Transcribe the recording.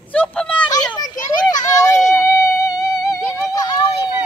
Super Mario! Piper, give it to Ollie! Give it to Oliver!